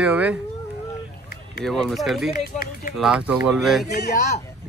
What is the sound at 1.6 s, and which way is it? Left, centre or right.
Speech, centre.